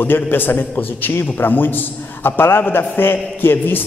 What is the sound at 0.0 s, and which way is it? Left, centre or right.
A man's voice, left.